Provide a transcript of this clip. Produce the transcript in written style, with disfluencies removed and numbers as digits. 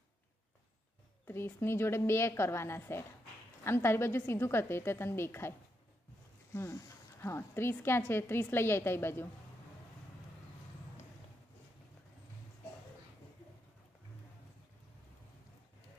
30ની જોડે 2 કરવાના સેટ. આમ તારી બાજુ સીધું કરતે એટલે તને દેખાય. હા, 30 ક્યાં છે? 30 લઈ આવી તારી બાજુ.